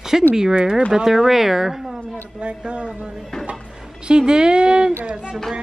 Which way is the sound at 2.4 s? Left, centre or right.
Right.